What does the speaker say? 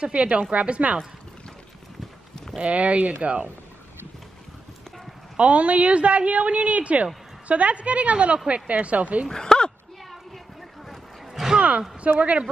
Sophia, don't grab his mouth. There you go. Only use that heel when you need to. So that's getting a little quick there, Sophie. Huh. Yeah, we get quick. Huh. So we're going to